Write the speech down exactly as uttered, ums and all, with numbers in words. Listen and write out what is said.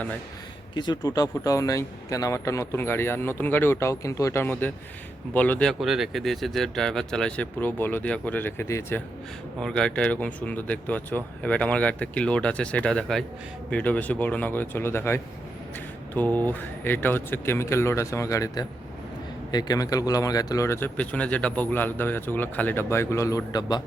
নাই, কিছু টুটা ফুটাও নেই, কেন আমারটা নতুন গাড়ি। আর নতুন গাড়ি ওটাও কিন্তু ওটার মধ্যে বলদিয়া করে রেখে দিয়েছে, যে ড্রাইভার চালায় সে পুরো বলদিয়া করে রেখে দিয়েছে। আমার গাড়িটা এরকম সুন্দর দেখতে পাচ্ছ। এবার আমার গাড়িতে কী লোড আছে সেটা দেখাই, ভিডিও বেশি বড় না করে চলো দেখাই। তো এটা হচ্ছে কেমিক্যাল লোড আছে আমার গাড়িতে। এই কেমিক্যালগুলো আমার গাড়িতে লোড আছে। পেছনে যে ডাব্বাগুলো আলাদা হয়ে আছে ওগুলো খালি ডাব্বা, এগুলো লোড ডাব্বা।